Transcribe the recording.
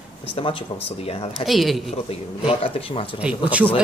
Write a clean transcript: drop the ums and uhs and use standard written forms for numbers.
بس انت ما تشوفها بالصدق يعني، هذا حكي اي. خرطي، بالواقع ما تشوفها. اي، وتشوف.